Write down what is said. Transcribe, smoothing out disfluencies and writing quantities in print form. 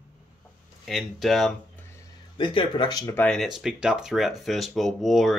And Lithgow production of bayonets picked up throughout the First World War,